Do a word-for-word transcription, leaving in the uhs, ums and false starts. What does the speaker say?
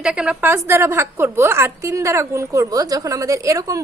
এটাকে আমরা পাঁচ দ্বারা ভাগ করব আর তিন দ্বারা গুণ করব। যখন আমাদের এরকম।